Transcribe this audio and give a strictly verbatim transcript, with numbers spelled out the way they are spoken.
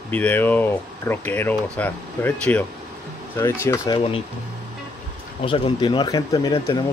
Video rockero, o sea, se ve chido. Se ve chido, se ve bonito. Vamos a continuar, gente. Miren, tenemos